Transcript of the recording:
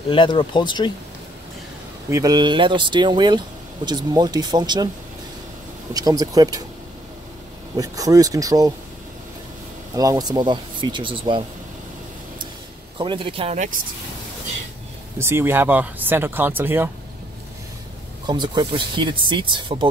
Leather upholstery. We have a leather steering wheel which is multifunctional, which comes equipped with cruise control along with some other features as well. Coming into the car next, you see we have our center console here. Comes equipped with heated seats for both.